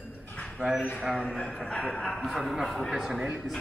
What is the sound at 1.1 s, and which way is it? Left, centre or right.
A man's voice, centre.